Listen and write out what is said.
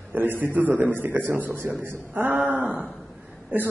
Del Instituto de Investigación Social. Dice, ah, eso.